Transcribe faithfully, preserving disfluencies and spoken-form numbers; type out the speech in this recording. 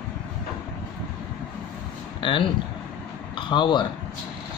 An hour.